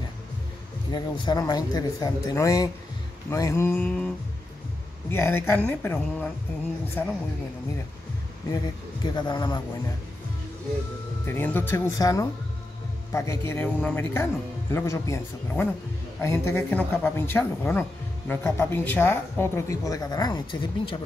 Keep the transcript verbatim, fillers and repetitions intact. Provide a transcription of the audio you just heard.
Mira qué gusano más interesante. No es, no es un viaje de carne, pero es un, es un gusano muy bueno. Mira, mira qué, qué catalana más buena. Teniendo este gusano, ¿para qué quiere uno americano? Es lo que yo pienso. Pero bueno, hay gente que es que no es capaz de pincharlo. Pero bueno, no es capaz de pinchar otro tipo de catalán. Este se pincha.